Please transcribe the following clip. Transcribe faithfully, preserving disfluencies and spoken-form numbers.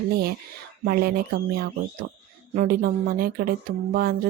ಮಳೆನೇ ಕಮ್ಮಿ ಆಗೋಯಿತು. ನೋಡಿ, ನಮ್ಮ ಮನೆ ಕಡೆ ತುಂಬ ಅಂದರೆ.